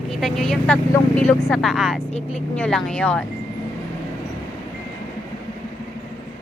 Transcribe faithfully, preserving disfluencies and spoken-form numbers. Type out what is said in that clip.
Kita nyo yung tatlong bilog sa taas. I-click nyo lang yon.